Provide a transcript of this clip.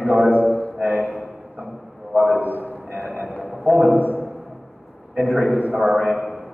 Guys and some drivers and performance entries are around.